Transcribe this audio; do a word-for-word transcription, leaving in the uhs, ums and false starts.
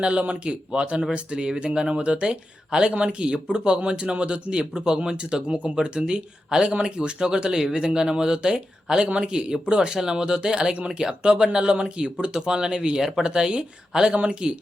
నెలలో మనకి వాతావరణ పరిస్థితులు ఏ విధంగా నమోదవుతాయి, అలాగే మనకి ఎప్పుడు పొగమంచు నమోదవుతుంది, ఎప్పుడు పొగమంచు తగ్గుముఖం పడుతుంది, అలాగే మనకి ఉష్ణోగ్రతలు ఏ విధంగా నమోదవుతాయి, అలాగే మనకి ఎప్పుడు వర్షాలు నమోదవుతాయి, అలాగే మనకి అక్టోబర్ నెలలో మనకి ఎప్పుడు తుఫాన్లు అనేవి ఏర్పడతాయి, అలాగే మనకి.